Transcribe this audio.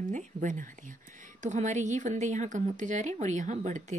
हमने बना दिया। तो हमारे ये फंदे यहाँ कम होते जा रहे हैं और यहाँ बढ़ते।